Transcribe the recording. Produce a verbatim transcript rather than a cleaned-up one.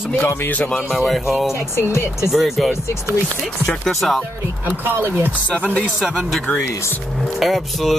Some gummies. I'm on my way home. Very good. Check this out. I'm calling you. seventy-seven degrees. Absolutely.